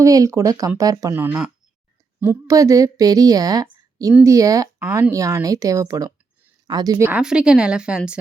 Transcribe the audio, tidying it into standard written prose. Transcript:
வேல் கூட கம்பேர் பண்ணோன்னா 30 பெரிய இந்திய ஆண் யானை தேவைப்படும். அதுவே ஆப்பிரிக்கன் எலஃபண்ட்ஸை.